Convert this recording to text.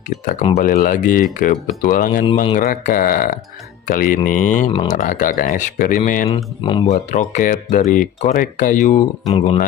Kita kembali lagi ke petualangan Mang Raka. Kali ini Mang Raka akan eksperimen membuat roket dari korek kayu menggunakan.